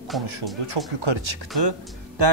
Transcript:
Konuşuldu, çok yukarı çıktı.